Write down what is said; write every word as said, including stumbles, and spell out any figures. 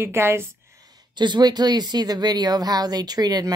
You guys, just wait till you see the video of how they treated my